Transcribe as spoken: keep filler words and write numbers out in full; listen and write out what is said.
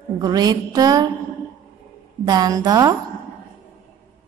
greater than the.